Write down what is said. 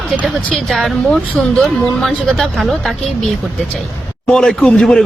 যেটা হচ্ছে যার মন সুন্দর, মন মানসিকতা ভালো, তাকেই বিয়ে করতে চাই। আলাইকুম। জীবনে।